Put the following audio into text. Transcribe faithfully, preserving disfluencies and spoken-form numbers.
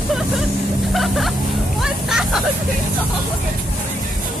One thousand dollars.